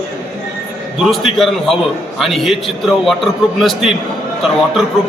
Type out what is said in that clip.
दुरुस्तीकरण व्हावं आणि हे चित्र वॉटरप्रूफ नसतील तर वॉटरप्रूफ.